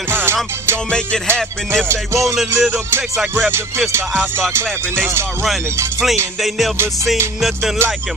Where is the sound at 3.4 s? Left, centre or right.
Right.